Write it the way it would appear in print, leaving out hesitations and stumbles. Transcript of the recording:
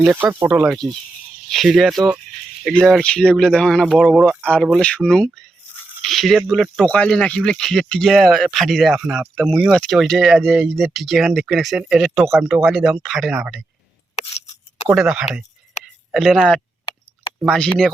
এগুলো কয় পটল আর কি। খিরে তো এগুলো আর খিরেগুলো দেখো এখানে বড় বড়। আর বলে শুনুন, ক্ষীরেত বলে টোকাইলে নাকি বলে ক্ষীরের টিকে ফাটি যায় আপনার। তা মুইও আজকে ওইটাই আজ এই যে টিকে এখানে দেখতে নাকছেন, এটা টোকাম, টোকাইলে দেখুন ফাটে না ফাটে, কোটে তা ফাটে এলে না মানসি নিয়ে।